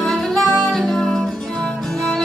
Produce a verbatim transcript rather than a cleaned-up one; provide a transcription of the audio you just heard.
La la la la.